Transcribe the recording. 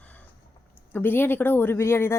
பிரியாணி கூட ஒரு பிரியாணி தான்.